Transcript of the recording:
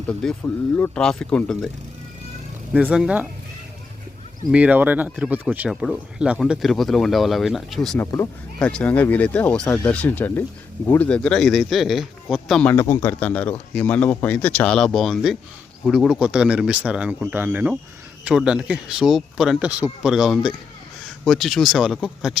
ఉంటుంది, full traffic ఉంటుంది. నిజంగా మీరు ఎవరైనా తిరుపతికి వచ్చినప్పుడు లేకుంటే తిరుపతిలో ఉండే వాళ్ళు ఎవరైనా చూసినప్పుడు ఖచ్చితంగా వీలైతే ఒకసారి దర్శించండి. గుడి దగ్గర ఇదైతే కొత్త మండపం కడుతున్నారు. ఈ మండపం అయితే చాలా బాగుంది. గుడి కూడా కొత్తగా నిర్మిస్తారు అనుకుంటాను నేను. చూడడానికి సూపర్ అంటే సూపర్గా ఉంది. వచ్చి చూసే వాళ్ళకు ఖచ్చితంగా.